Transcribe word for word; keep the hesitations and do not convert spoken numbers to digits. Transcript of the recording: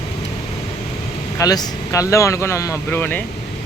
కలుస్ కలుద్దాం అనుకున్నాం మా బ్రోని.